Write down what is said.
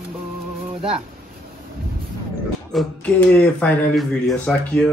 Okay, finally video सकियो।